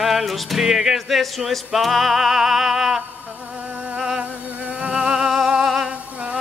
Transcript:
Los pliegues de su espalda.